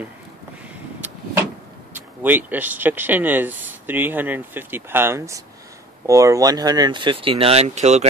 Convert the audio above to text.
Weight restriction is 350 pounds or 159 kilograms.